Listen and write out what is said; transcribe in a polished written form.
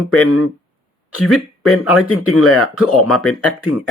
เป็น ชีวิตเป็นอะไรจริง ๆ เลยอะคือออกมาเป็น acting.